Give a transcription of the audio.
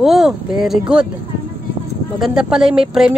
Oh, very good. Maganda pala yung may premyo.